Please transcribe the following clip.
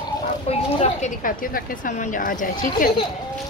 आपको यूँ रख के दिखाती हूँ ताकि समझ आ जाए, ठीक है।